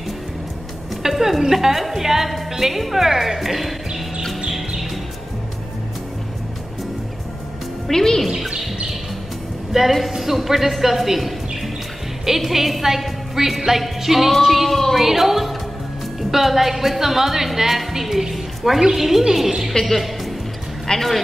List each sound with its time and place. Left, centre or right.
1.0 s a woman's voice: centre
4.5 s music: centre
7.9 s speech: centre
9.7 s a woman's voice: centre
19.7 s speech: centre